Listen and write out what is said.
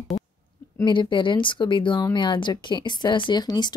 मेरे पेरेंट्स को भी दुआओं में याद रखें। इस तरह से यखनी।